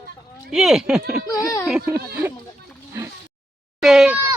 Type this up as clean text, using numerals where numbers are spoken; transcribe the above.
Yeah. Okay.